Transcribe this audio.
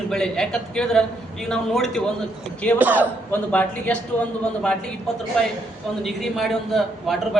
ಬೆಳೆ. ಯಾಕಂತ ಕೇಳಿದ್ರೆ ಈಗ ನಾವು ನೋಡ್ತೀವಿ, ಒಂದು ಕೇವಲ ಒಂದು ಬಾಟ್ಲಿಗೆ ಎಷ್ಟು, ಒಂದು ಬಾಟ್ಲಿಗೆ 20 ರೂಪಾಯಿ ಒಂದು ನಿಗದಿ ಮಾಡಿ ಒಂದು ವಾಟರ್.